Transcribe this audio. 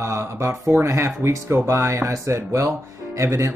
About 4.5 weeks go by, and I said, well, evidently